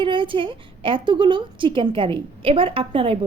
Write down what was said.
রয়েছে এতগুলো chicken curry. এবার আপনারাই।